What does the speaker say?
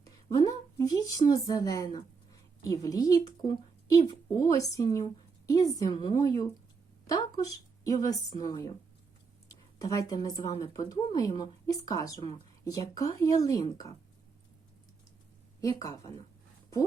Вона вічно зелена і влітку, і в осінню, і зимою, також і весною. Давайте ми з вами подумаємо і скажемо, яка ялинка? Яка вона?